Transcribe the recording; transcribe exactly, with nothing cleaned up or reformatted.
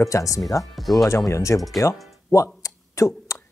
어렵지 않습니다. 이걸 가지고 한번 연주해 볼게요. One, two.